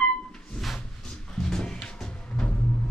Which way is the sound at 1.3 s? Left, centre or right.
Centre.